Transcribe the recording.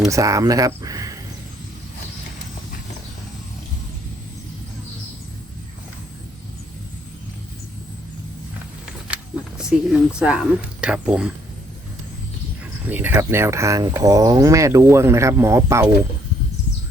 3นะครับ มัก413 ครับผม นี่นะครับ แนวทางของแม่ดวงนะครับ หมอเป่า